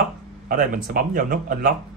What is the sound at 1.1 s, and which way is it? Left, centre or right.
Speech, right.